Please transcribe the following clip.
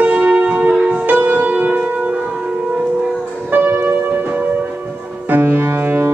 (no speech)